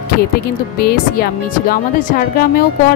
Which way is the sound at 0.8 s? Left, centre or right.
Left.